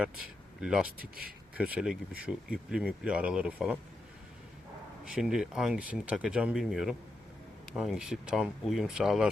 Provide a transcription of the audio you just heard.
Lastik kösele gibi şu ipli mipli araları falan. Şimdi hangisini takacağım bilmiyorum. Hangisi tam uyum sağlar.